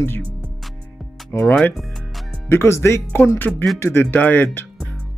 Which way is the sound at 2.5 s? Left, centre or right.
Left.